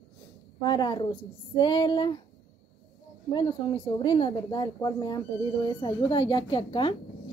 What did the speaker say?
Para Rosicela. Bueno, son mis sobrinas, ¿verdad? El cual me han pedido esa ayuda, ya que acá